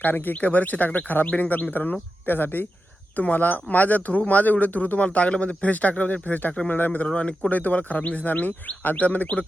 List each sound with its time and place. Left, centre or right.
0.0 s speech: left
7.1 s speech: left